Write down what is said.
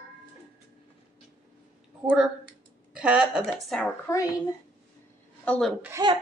Quarter cup of that sour cream, a little pepper.